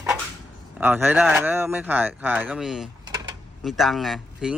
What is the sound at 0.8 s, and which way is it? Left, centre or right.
Speech, centre.